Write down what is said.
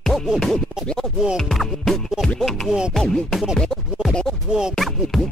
War. War. War. War.